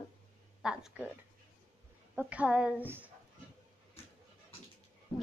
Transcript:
That's good. Because